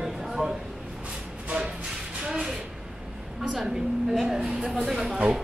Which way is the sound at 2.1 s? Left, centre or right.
Centre.